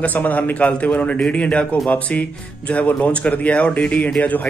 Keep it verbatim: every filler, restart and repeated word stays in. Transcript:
का समाधान निकालते हुए उन्होंने डीडी इंडिया को वापसी जो है वो लॉन्च कर दिया है और डीडी इंडिया जो।